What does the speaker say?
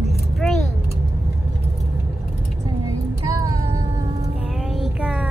Spring. There you go. There you go.